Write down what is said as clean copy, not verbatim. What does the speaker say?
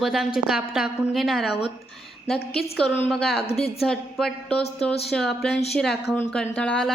बदामचे काप टाकून घेणार आहोत. नक्कीच करून बघा, अगदी झटपट तोच तोच आपल्या शिरा खाऊन कंटाळा आला.